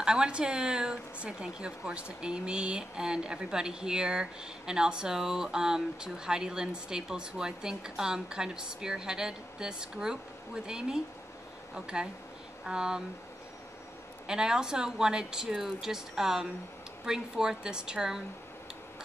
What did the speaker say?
I wanted to say thank you, of course, to Amy and everybody here, and also to Heidi Lynn Staples, who I think kind of spearheaded this group with Amy. Okay. And I also wanted to just bring forth this term,